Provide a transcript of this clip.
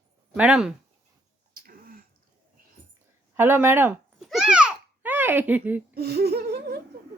Madam, hello madam.